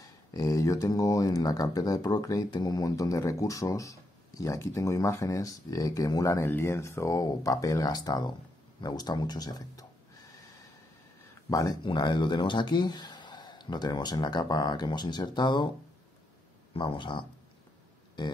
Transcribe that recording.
Yo tengo en la carpeta de Procreate, tengo un montón de recursos y aquí tengo imágenes que emulan el lienzo o papel gastado. Me gusta mucho ese efecto. Vale, una vez lo tenemos aquí, lo tenemos en la capa que hemos insertado. Vamos a